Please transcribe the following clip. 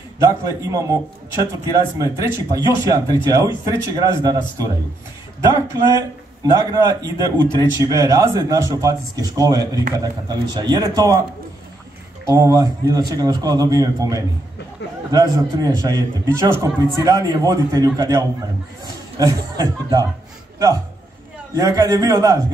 Dakle, imamo četvrti razred, imamo treći, pa još jedan treći, a ovi iz trećeg razreda rasturaju. Dakle, nagrada ide u treći B razred naše opatijske škole Rikarda Katalinića Jeretova. Ova, jedva čekam da škola dobije ime po meni. Draženo Trnješa Jete. Biće još kompliciranije voditelju kad ja umrem. Da, da. Jer kad je bio naš.